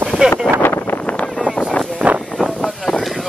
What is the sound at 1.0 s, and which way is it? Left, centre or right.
Vehicle, left.